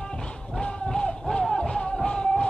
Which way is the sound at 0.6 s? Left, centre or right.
Left.